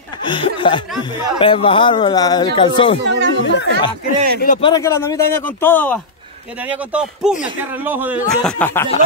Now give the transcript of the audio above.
Es bajar el calzón. Y lo peor es que la nomita venía con todo, va. Que tenía con todo, ¡pum! Aquí el reloj de.